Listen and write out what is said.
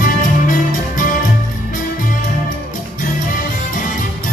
(no speech)